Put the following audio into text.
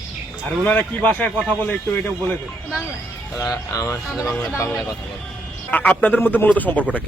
আর ওনারা কি ভাষায় কথা বলে একটু এটা বলে দেন। বাংলা। তারা আমার সাথে বাংলায় কথা বলে। আপনাদের মধ্যে মূলত সম্পর্কটা কি?